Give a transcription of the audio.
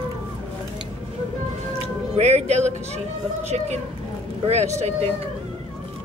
Rare delicacy of chicken breast, I think.